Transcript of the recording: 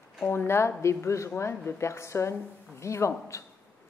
On a des besoins de personnes vivantes.